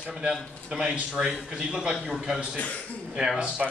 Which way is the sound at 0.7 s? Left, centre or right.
Centre.